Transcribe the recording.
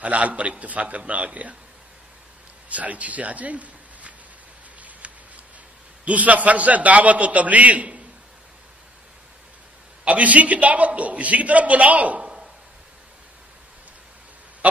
हलाल पर इक्तिफा करना आ गया, सारी चीजें आ जाएंगी। दूसरा फर्ज है दावत और तबलीग। अब इसी की दावत दो, इसी की तरफ बुलाओ।